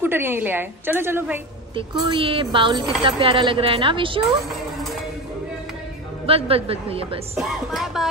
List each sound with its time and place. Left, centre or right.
0.0 s a woman's voice: centre
6.2 s a woman's voice: centre
7.3 s speech: centre